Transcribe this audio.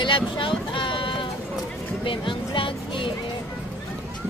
Love shout out. Bem ang vlog here.